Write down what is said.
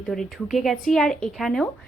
ভিতরে ঢুকে গেছি। আর এখানেও